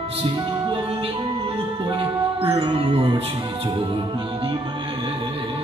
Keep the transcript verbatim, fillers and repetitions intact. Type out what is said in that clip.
星光明慧，让我去做你的美。